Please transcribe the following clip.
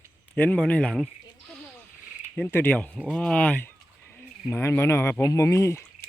เห็นบ่ในหลัง เห็นตัวเดียว ว้าย หมานบ่เนาะครับผม บ่มี